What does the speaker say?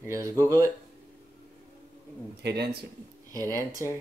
You just Google it. Hit enter. Hit enter.